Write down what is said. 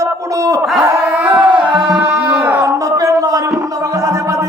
అప్పుడు నువ్వు అన్న పెళ్ళారి ఉన్నావు కాదే.